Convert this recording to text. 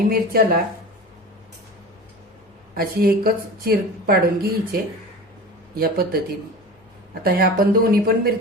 मिरच्याला अशी एकच चीर पाडून घ्यायचे या पद्धतीने. आता ह्या आपण दोन्ही पण.